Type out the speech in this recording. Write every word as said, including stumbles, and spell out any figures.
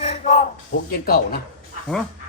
หกเจ็ดเก้านะ ฮะ